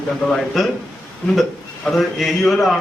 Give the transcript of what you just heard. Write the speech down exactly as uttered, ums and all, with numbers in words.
േണ്ടതായിട്ട് ഉണ്ട്. അത് A U.